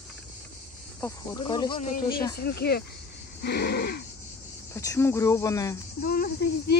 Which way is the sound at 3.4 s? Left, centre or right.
Left.